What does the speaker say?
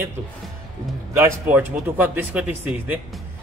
Da Sport, motor 4D56, né?